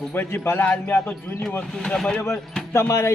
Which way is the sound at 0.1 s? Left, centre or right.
Left.